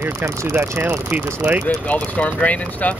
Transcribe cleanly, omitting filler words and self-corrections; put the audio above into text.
Here comes through that channel to feed this lake. All the storm drain and stuff?